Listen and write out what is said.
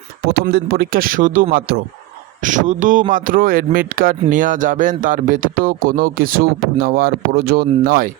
প্রথম দিন পরীক্ষা শুধুমাত্র অ্যাডমিট কার্ড নিয়ে যাবেন, তার ব্যতীত কোনো কিছু নেওয়ার প্রয়োজন নয়।